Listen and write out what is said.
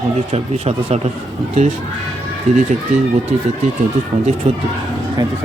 25, 26, 27, 28, 29, 30, 31, 32, 33, 34, 35, 36, 37।